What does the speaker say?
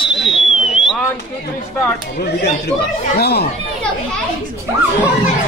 1, 2, 3, start.